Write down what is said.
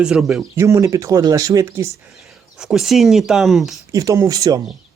Зробив. Йому не підходила швидкість в косінні там і в тому всьому.